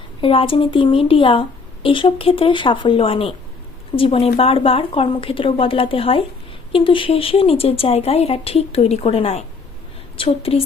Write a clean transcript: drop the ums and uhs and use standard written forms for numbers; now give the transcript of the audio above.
রাজনীতি, মিডিয়া এসব ক্ষেত্রে সাফল্য আনে। জীবনে বারবার কর্মক্ষেত্র বদলাতে হয়, কিন্তু শেষে নিজের জায়গায় এরা ঠিক তৈরি করে নেয়। 36।